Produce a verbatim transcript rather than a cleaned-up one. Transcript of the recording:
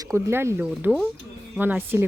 Для льоду. Вона.